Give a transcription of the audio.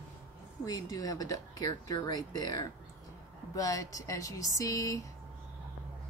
We do have a duck character right there. But as you see,